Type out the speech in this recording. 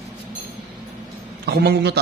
Ako man nga.